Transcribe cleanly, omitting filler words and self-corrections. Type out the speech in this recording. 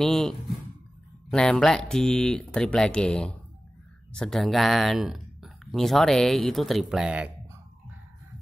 Ini nemplek di tripleke, sedangkan ngisore itu triplek.